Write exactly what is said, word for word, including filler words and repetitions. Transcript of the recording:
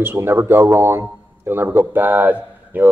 Will never go wrong. It'll never go bad. You know,